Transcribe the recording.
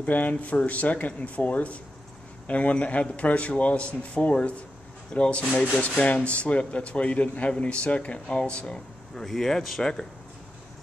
Band for second and fourth, and when it had the pressure loss in fourth, it also made this band slip. That's why you didn't have any second also. He had second.